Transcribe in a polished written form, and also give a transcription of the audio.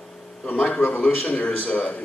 So microevolution, there's